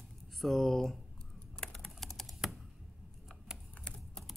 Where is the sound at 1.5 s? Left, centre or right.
Centre.